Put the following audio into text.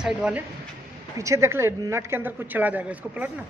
Side वाले पीछे देख ले, नट के अंदर कुछ चला जाएगा, इसको पलटना।